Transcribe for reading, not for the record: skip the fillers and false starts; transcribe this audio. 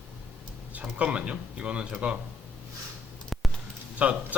잠깐만요. 이거는 제가 자.